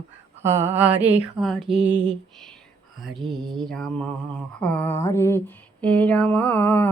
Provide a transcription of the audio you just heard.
Hare Hare, Hare Ram Hare Ram.